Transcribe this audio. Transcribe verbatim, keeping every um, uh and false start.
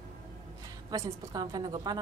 Właśnie spotkałam fajnego pana.